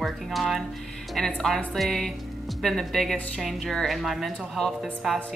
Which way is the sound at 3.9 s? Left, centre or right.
Centre.